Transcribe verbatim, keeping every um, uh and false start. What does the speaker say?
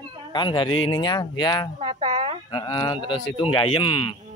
Kan dari ininya dia mata. Uh, uh, terus itu gayem.